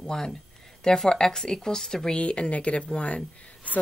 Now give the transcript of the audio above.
1. Therefore, x equals 3 and negative 1. So